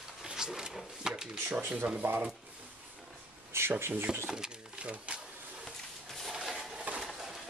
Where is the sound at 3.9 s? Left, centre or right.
Right.